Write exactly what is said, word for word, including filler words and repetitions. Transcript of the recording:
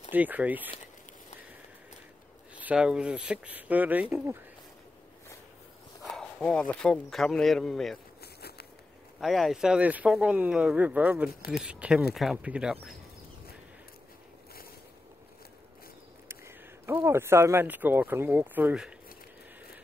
Decreased. So it was six thirteen. Oh, the fog coming out of my mouth. Okay, so there's fog on the river, but this camera can't pick it up. Oh, it's so magical I can walk through.